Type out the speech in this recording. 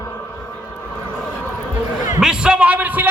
বিশ্ব মহাবীর ছিলেন।